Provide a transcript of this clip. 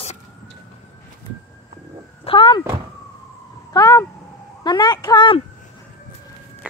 Kom! Kom! Nanette, kom!